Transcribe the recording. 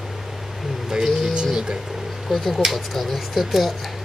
打撃1に以下行ここいつの効果使うね。捨てて。